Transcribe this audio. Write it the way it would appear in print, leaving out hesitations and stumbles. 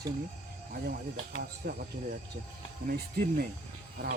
মাঝে মাঝে দেখা আসছে, আবার চলে যাচ্ছে, মানে স্থির নেই। আর।